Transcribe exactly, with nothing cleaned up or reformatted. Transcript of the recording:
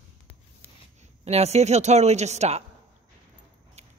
Now see if he'll totally just stop.